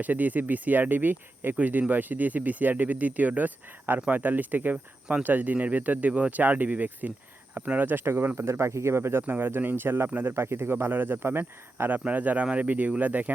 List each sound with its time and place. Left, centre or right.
0.0 s speech: right
9.2 s speech: right
11.9 s speech: right